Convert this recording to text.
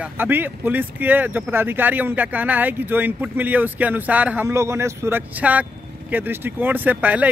अभी पुलिस के जो पदाधिकारी है उनका कहना है कि जो इनपुट मिली है उसके अनुसार हम लोगों ने सुरक्षा के दृष्टिकोण से पहले।